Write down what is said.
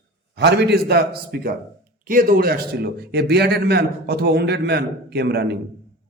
Hermit is the speaker. কে দৌড়ে আসছিল? এ bearded man অথবা wounded man came running.